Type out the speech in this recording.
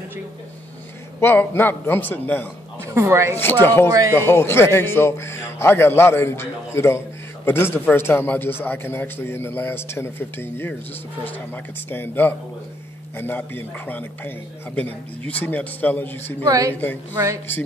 Well, not, I'm sitting down. Right. The whole thing. So I got a lot of energy, you know. But this is the first time I can actually, in the last 10 or 15 years, this is the first time I could stand up and not be in chronic pain. I've been in, you see me at the Stellars, you see me at anything. Right. You see